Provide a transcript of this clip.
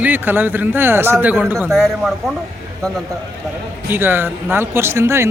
ಕಲಾವಿದರಿಂದ ಸಿದ್ಧಗೊಂಡು ಬಂದ ತಯಾರಿ ಮಾಡಿಕೊಂಡು ತಂದಂಥ. ಈಗ 4 ವರ್ಷದಿಂದ.